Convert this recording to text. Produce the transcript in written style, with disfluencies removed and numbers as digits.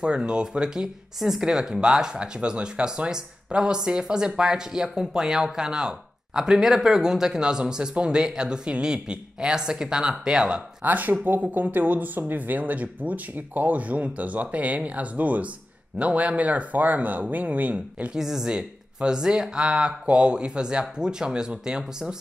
For novo por aqui, se inscreva aqui embaixo, ative as notificações para você fazer parte e acompanhar o canal. A primeira pergunta que nós vamos responder é do Felipe, essa que está na tela. Acho pouco conteúdo sobre venda de put e call juntas, OTM, as duas. Não é a melhor forma? Win-win. Ele quis dizer, fazer a call e fazer a put ao mesmo tempo, você não